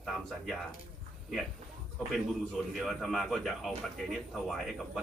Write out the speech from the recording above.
ตามสัญญา เนี่ยก็เป็นบุญกุศลเดี๋ยวอาตมาก็จะเอาปัจจัยนี้ถวายให้กับวัด